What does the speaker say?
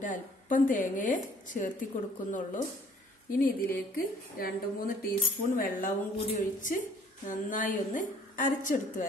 അല്പം തേങ്ങയെ ചേർത്തി കൊടുക്കുന്നുള്ളൂ. ഇനി ഇതിലേക്ക് 2-3 ടീസ്പൂൺ വെള്ളവും കൂടി ഒഴിച്ച് നന്നായി ഒന്ന് അരച്ചെടുത്ത് വരാം.